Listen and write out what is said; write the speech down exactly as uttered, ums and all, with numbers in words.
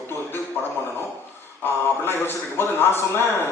முத்து வந்துட்டு படம் பண்ணணும் ஆஹ் அப்படிலாம் யோசிச்சுட்டு இருக்கும்போது நான் சொன்னேன்.